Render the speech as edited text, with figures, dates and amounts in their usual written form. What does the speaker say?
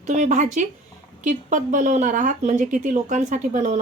तुम्ही भाजी कितपत बनवणार आहात, म्हणजे किती लोकांसाठी बनवणार.